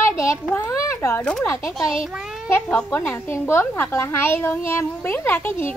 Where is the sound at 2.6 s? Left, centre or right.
Left.